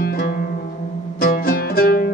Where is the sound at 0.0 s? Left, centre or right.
Left.